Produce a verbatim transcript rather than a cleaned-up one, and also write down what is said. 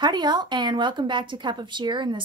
Howdy y'all, and welcome back to Cup of Cheer in this